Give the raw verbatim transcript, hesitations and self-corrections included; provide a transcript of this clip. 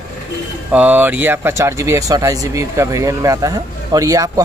और ये आपका चार जी बी एक सौ अट्ठाईस जी बी का वेरिएंट में आता है। और ये आपको।